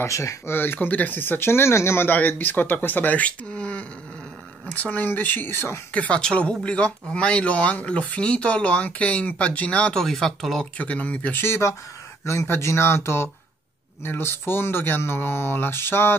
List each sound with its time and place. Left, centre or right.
0.0 s speech: left
0.5 s speech: left
2.1 s speech: left
5.9 s speech: centre
9.9 s speech: centre
10.8 s speech: centre
11.4 s speech: left